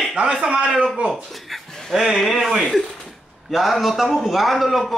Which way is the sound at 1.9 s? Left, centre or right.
Centre.